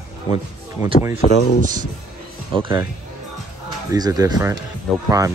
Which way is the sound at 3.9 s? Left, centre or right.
Centre.